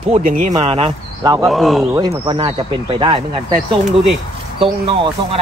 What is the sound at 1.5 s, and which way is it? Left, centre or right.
Speech, centre.